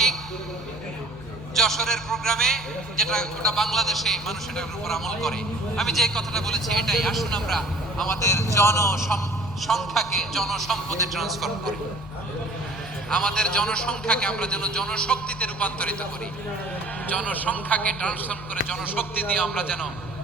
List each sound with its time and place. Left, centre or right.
1.5 s a man's voice: centre
8.2 s a man's voice: left
9.6 s a man's voice: centre
13.1 s a man's voice: centre
17.1 s a man's voice: left